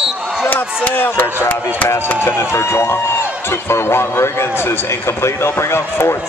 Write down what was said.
Good job, Sam. Trey Sarabi's pass intended for Juan Riggins is incomplete. They'll bring up fourth.